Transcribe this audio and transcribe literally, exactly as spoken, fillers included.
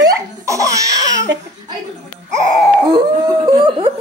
Ooh.